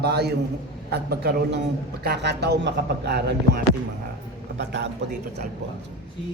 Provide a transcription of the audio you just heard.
Yung at magkaroon ng pagkakataon makapag-aral yung ating mga kabataan po dito sa Alfonso.